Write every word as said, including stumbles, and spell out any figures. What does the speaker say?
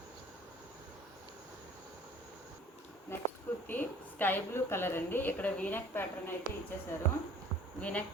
Next kurti sky blue colour అండి. ఇక్కడ V-neck pattern అయితే ఇచ్చేసారు. వీనెక్.